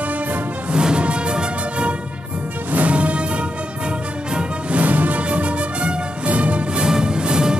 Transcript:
(no speech)